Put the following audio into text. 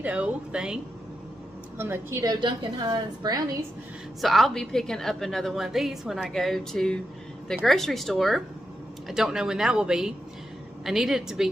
Keto thing on the Keto Duncan Hines brownies. So I'll be picking up another one of these when I go to the grocery store. I don't know when that will be. I need it to be